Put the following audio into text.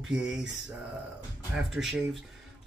Ace aftershaves.